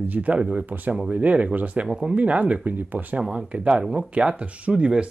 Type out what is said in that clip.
Digitale dove possiamo vedere cosa stiamo combinando e quindi possiamo anche dare un'occhiata su diversi.